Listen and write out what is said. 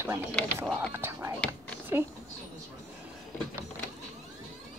When it gets locked, like, see?